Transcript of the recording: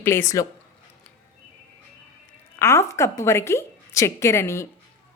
ప్లేస్లో half cup వరకు చక్కెరని,